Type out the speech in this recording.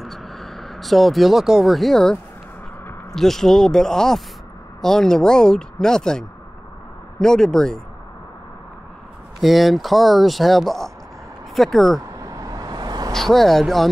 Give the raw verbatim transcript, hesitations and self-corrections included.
So if you look over here, just a little bit off on the road, nothing, no debris. And cars have thicker tread on.